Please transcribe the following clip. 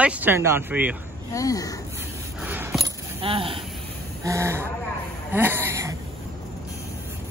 Lights turned on for you.